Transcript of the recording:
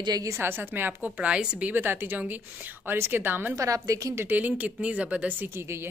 जाएगी, साथ साथ मैं आपको प्राइस भी बताती जाऊंगी। और इसके दामन पर आप देखें डिटेलिंग कितनी ज़बरदस्ती की गई है।